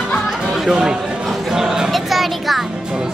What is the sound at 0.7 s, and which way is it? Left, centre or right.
Speech, centre.